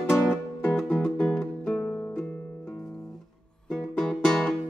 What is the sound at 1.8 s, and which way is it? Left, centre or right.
Music, centre.